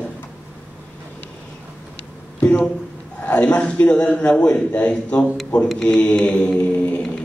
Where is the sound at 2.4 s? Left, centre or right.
Left.